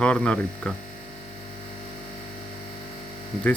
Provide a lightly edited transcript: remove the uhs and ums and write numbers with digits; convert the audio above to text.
Гарна рибка. Десь.